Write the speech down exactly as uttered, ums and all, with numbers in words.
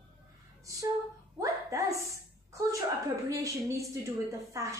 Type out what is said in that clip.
So, what does cultural appropriation needs to do with the fashion?